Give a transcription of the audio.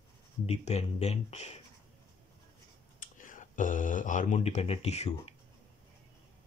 Dependent tissue.